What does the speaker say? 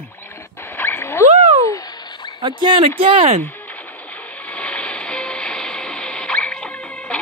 Woo! Again, again!